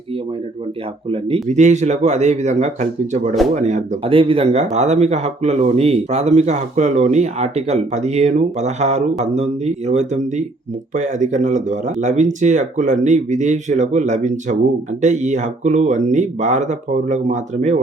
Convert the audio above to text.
రాజకీయమైనటువంటి హక్కులన్నీ విదేశీయులకు అదే విధంగా కల్పించబడవు అని అర్థం. అదే విధంగా ప్రాథమిక హక్కులలోని ఆర్టికల్ 15, 16, 19, 29, 30 అధికరణల ద్వారా లభించే హక్కులన్నీ విదేశీయులకు లభించవు. అంటే ఈ హక్కులు అన్ని భారత పౌరులకు మాత్రమే.